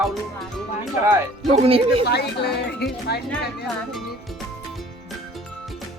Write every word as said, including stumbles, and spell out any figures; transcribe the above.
เอาลูกลูกนี้ก็ได้ ลูกนี้ ไปอีกเลยไปที่ไหนเนี่ย